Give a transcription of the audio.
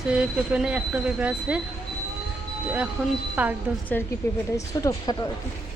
পেঁপে নেই, একটা পেঁপে আছে, তো এখন পাক ধরছে আর কি পেঁপেটাই, ছোটোখাটো আর কি।